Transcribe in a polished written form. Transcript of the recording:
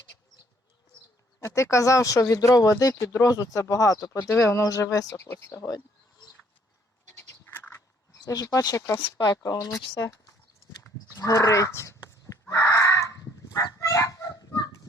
А ти казав, що відро води під розу — це багато. Подиви, воно вже висохло сьогодні. Це ж бач, яка спека, воно все горить.